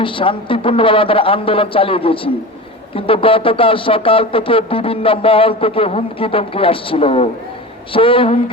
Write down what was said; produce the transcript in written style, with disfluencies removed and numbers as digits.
শান্তিপূর্ণভাবে আমাদের আন্দোলন চালিয়ে গেছি, কিন্তু গতকাল সকাল থেকে বিভিন্ন মহল থেকে হুমকি ধমকি আসছিল। সেই হুমকি।